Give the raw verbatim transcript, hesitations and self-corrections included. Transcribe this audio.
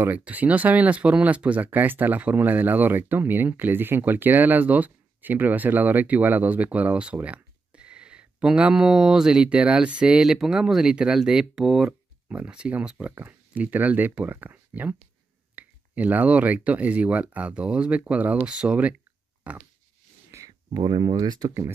Recto. Si no saben las fórmulas, pues acá está la fórmula del lado recto. Miren que les dije en cualquiera de las dos, siempre va a ser lado recto igual a dos b cuadrado sobre A. Pongamos el literal C, le pongamos el literal D por, bueno, sigamos por acá. Literal D por acá, ¿ya? El lado recto es igual a dos b cuadrado sobre A. Borremos esto que me